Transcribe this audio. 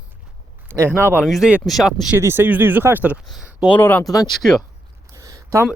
Ne yapalım? %70'i 67 ise %100'ü kaçtır? Doğru orantıdan çıkıyor. Tam.